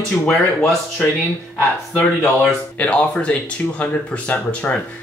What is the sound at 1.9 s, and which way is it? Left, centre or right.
Speech, left.